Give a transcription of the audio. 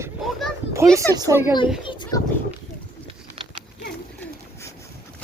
Oradan Polis sesler geldi. İç kapıyı.